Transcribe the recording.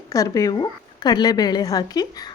ಕರಿಬೇವು, ಕಡಲೆಬೇಳೆ ಹಾಕಿ.